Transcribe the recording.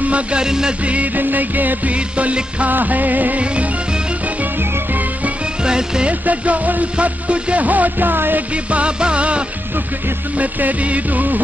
मगर नजीर ने ये भी तो लिखा है, पैसे से जो उल्फत तुझे हो जाएगी बाबा, दुख इसमें तेरी रूह।